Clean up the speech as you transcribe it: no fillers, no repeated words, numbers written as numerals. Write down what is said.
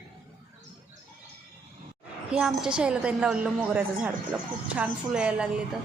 हे आमच्या शैलाताईंनी लावलेलं मोगऱ्याचं झाड, त्याला खूप छान फुलं यायला लागले. तर.